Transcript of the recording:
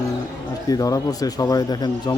আর কি ধরা পড়ছে, সবাই দেখেন।